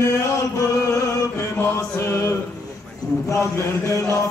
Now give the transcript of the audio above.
Albă pe masă, cu praf verde la.